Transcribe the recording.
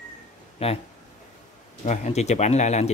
Rồi. Rồi anh chị chụp ảnh lại là anh chị.